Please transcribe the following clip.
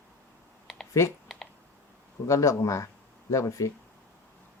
Fix คุณก็เลือกออกมา เลือกเป็น Fix.